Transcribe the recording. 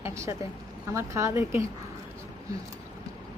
একসাথে আমার খাওয়া দেখে।